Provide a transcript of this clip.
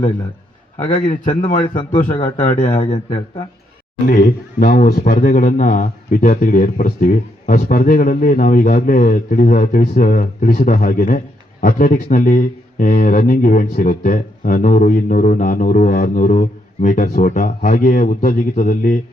ಇಲ್ಲ. ಹಾಗಾಗಿ ನೀವು ಚಂದ ಮಾಡಿ ಸಂತೋಷ ಆಟ ಆಡಿ ಹಾಗೆ ಅಂತ ಹೇಳ್ತಾ. ಅಲ್ಲಿ ನಾವು ಸ್ಪರ್ಧೆಗಳನ್ನು ವಿದ್ಯಾರ್ಥಿಗಳು ಏರ್ಪಡಿಸ್ತೀವಿ. ಆ ಸ್ಪರ್ಧೆಗಳಲ್ಲಿ ನಾವು ಈಗಾಗಲೇ ತಿಳಿಸಿದ ಹಾಗೆಯೇ ಅಥ್ಲೆಟಿಕ್ಸ್ನಲ್ಲಿ ರನ್ನಿಂಗ್ ಇವೆಂಟ್ಸ್ ಇರುತ್ತೆ. 100, 200, 400, 600 ಮೀಟರ್ಸ್ ಓಟ. ಹಾಗೆಯೇ ಉದ್ದ ಜಿಗಿತದಲ್ಲಿ.